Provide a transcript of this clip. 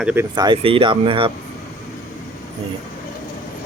จะเป็นสายสีดำนะครับ นี่